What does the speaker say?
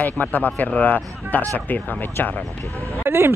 एक मरतबा फिर दर्शक दीर्घा में 4 रनों के लिए।